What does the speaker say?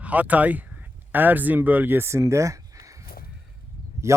Hatay Erzin bölgesinde.